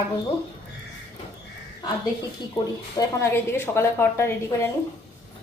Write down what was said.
আর দেখি কি করি। তো এখন আগে এদিকে সকালে খাবারটা রেডি করে নিই।